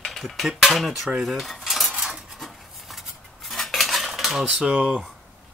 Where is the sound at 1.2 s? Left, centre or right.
Centre.